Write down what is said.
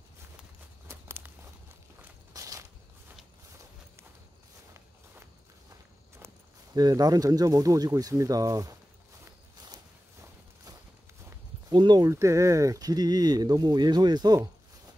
예, 날은 점점 어두워지고 있습니다. 올라올 때 길이 너무 왜소해서.